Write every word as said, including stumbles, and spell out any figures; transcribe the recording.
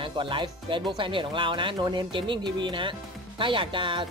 กดไลค์ Facebook Fanpage ของเรานะ No Name Gaming ที วี นะ ถ้าอยากจะ